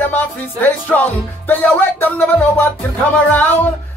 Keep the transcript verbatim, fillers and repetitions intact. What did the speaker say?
Them have to stay strong. Stay awake, them never know what can come around.